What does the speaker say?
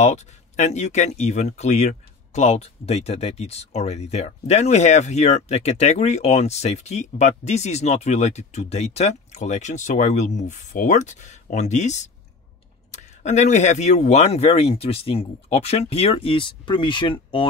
And you can even clear cloud data that it's already there. Then we have here a category on safety, but this is not related to data collection, so I will move forward on this. And then we have here one very interesting option. Here is permission on